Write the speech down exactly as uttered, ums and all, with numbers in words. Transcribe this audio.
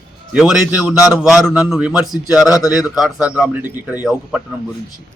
ఎవరైతే ఉన్నారో వారు నన్ను విమర్శించే అర్హత లేదు కాటసాని రామిరెడ్డికి ఇక్కడ ఈ అవుకు పట్టణం గురించి.